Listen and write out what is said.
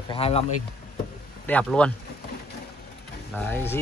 25 inch. Đẹp luôn. Đấy,